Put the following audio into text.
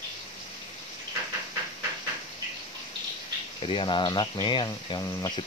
Jadi anak-anak nih yang masih